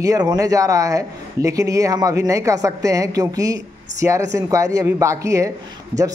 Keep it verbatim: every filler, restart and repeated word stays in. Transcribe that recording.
Clear होने जा रहा है, लेकिन ये हम अभी नहीं कह सकते हैं क्योंकि C R S inquiry अभी बाकी है। जब।